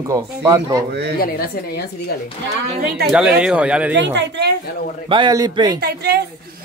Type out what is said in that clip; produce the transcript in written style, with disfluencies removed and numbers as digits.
4. Dígale, gracias, Yancy, dígale. 33. Ya le dijo, ya le dijo. 33. Vaya, Lipe. 33.